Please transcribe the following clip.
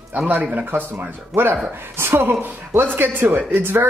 I'm not even a customizer. Whatever. So let's get to it. It's very